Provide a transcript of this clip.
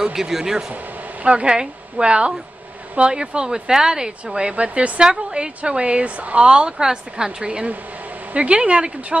Would give you an earful. Okay, well, earful with that HOA, but there's several HOAs all across the country, and they're getting out of control.